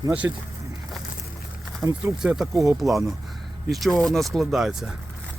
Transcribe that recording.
Значить, конструкція такого плану. Із чого вона складається?